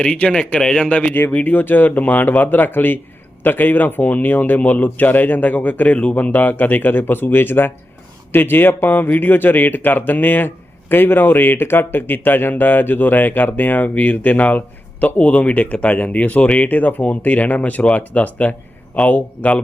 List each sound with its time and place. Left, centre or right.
0.0 s speech: centre